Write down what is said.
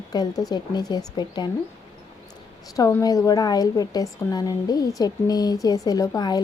మిరపకాయలతో చట్నీ చేసి పెట్టాను. స్టవ్ మీద కూడా ఆయిల్ పెట్టేసుకున్నానండి. ఈ చట్నీ చేసేలోపు ఆయిల్.